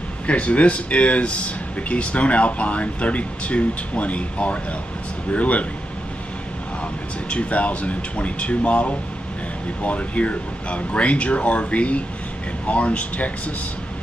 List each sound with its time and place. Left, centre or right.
0.3 s speech: left
6.8 s speech: left